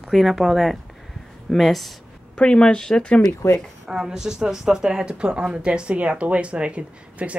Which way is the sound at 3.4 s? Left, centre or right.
Left.